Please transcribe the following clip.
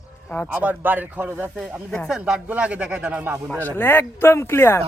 আবার বাড়ির খরচ আছে। আপনি দেখছেন বাটগুলো আগে দেখাই দেন আর মা বোনরা আসলে একদম ক্লিয়ার।